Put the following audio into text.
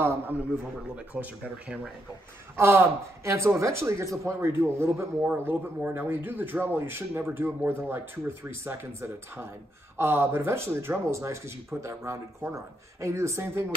I'm gonna move over a little bit closer, better camera angle. And so eventually it gets to the point where you do a little bit more, a little bit more. Now, when you do the Dremmel, you should never do it more than like 2 or 3 seconds at a time. But eventually the Dremmel is nice because you put that rounded corner on. And you do the same thing with